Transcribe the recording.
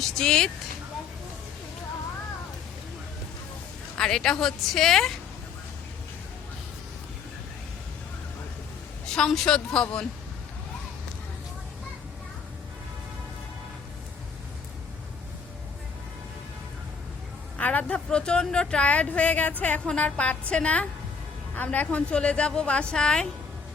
মসজিদ, আর এটা হচ্ছে সংসদ ভবন। আরাধ্যা প্রচন্ড টায়ার্ড হয়ে গেছে, এখন আর পারছে না। আমরা এখন চলে যাব বাসায়।